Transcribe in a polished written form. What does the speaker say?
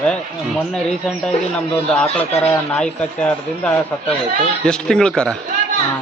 ಮೊನ್ನೆ ರೀಸೆಂಟಾಗಿ ನಮ್ದೊಂದು ಆಕಳ ಕರ ನಾಯಿ ಕಚ್ಚಾಟದಿಂದ ಸತ್ತೋಗೋಯ್ತು. ಎಷ್ಟು ತಿಂಗಳ ಕರ?